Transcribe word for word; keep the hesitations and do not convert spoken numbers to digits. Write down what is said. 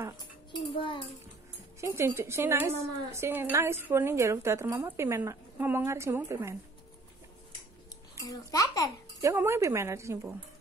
Simbang. Sing sing, sing nangis, sing nangis pun njaluk teater mama pimen ngomong hari simbong pimen. Jaluk teater. Ya ngomongnya pimen hari simbong.